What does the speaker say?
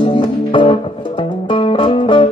(no speech)